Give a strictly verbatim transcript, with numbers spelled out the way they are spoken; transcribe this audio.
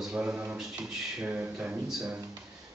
Pozwala nam uczcić tajemnicę.